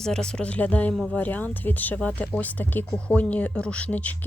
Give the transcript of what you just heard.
Зараз розглядаємо варіант відшивати ось такі кухонні рушнички.